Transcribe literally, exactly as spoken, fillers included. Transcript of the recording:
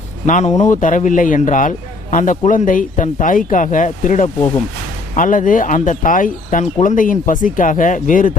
நான் உணவு தரவில்லை என்றால் அந்த குழந்தை தன் தாய்க்காக திருடப் போகும், அல்லது அந்த தாய் தன் குழந்தையின் பசிக்காக வேறு.